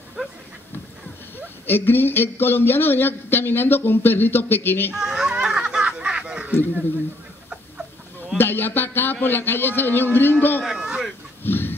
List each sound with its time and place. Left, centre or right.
1.7 s speech: left
4.9 s children playing: centre
6.4 s speech: right
8.4 s speech: left
10.6 s music: centre
11.4 s a sound: left